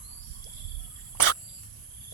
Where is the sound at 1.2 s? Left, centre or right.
Left.